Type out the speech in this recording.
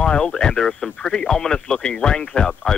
Mild, and there are some pretty ominous looking rain clouds.